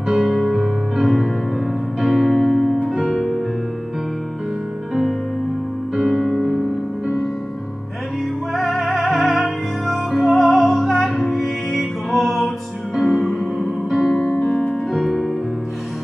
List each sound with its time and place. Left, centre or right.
0.1 s music: centre
5.9 s music: centre
8.5 s music: centre
13.6 s music: centre
14.5 s music: left
15.0 s music: centre